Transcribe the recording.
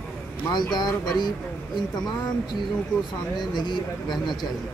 मालदार गरीब, इन तमाम चीज़ों को सामने नहीं रहना चाहिए।